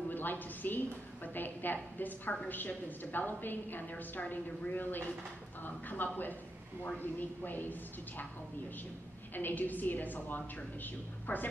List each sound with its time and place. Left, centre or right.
0.1 s a woman's voice: left
9.3 s a woman's voice: left